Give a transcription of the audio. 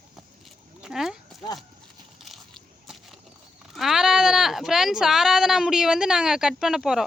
ஆ? Aradhana friends, Aradhana முடியை வந்து நாங்கள் கட் பண்ண போகிறோம்.